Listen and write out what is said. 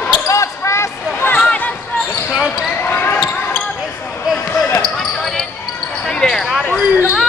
Let's go, Express. Be there. Got it.